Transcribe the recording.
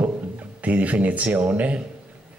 Di definizione.